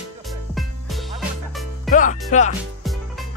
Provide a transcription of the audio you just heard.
Ha ha.